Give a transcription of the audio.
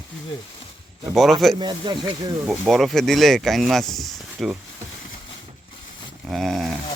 বরফে দিলে কাইন মাছ একটু, হ্যাঁ।